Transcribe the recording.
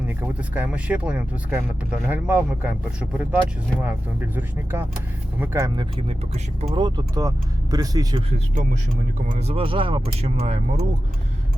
Витискаємо зчеплення, натискаємо на педаль гальма, вмикаємо першу передачу, знімаємо автомобіль з ручника, вмикаємо необхідний показчик повороту та, пересвідчившись в тому, що ми нікому не заважаємо, починаємо рух.